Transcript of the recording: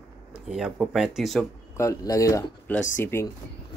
ये आपको 3500 का लगेगा प्लस शिपिंग।